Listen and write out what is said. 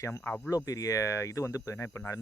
அவ்வளோ பெரிய இது வந்து பார்த்தீங்கன்னா இப்போ நடந்து.